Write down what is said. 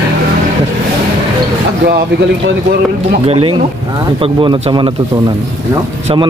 Ah, grabe galing pa ni Kuya Ruel bumakbak. Galing. Yung pagbunot sa mga natutunan. Ano? Sa mga.